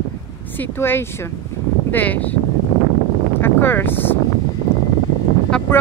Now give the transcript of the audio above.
Situation there occurs. A